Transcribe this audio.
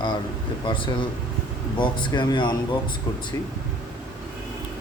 আর এই পার্সেল বক্সকে আমি আনবক্স করছি।